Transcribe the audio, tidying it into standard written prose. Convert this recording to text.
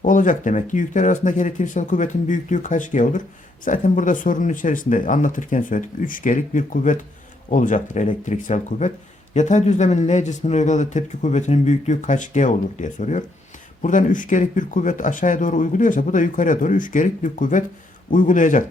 Olacak demek ki. Yükler arasındaki elektriksel kuvvetin büyüklüğü kaç G olur? Zaten burada sorunun içerisinde anlatırken söyledik. 3 G'lik bir kuvvet olacaktır elektriksel kuvvet. Yatay düzlemin L cisminin uyguladığı tepki kuvvetinin büyüklüğü kaç G olur diye soruyor. Buradan 3 G'lik bir kuvvet aşağıya doğru uyguluyorsa bu da yukarıya doğru 3 G'lik bir kuvvet uygulayacak.